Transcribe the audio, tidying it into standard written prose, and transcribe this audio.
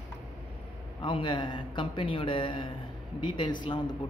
அவங்க கம்பெனியோட டீட்டெயில்ஸ்லாம் வந்து போட்டு.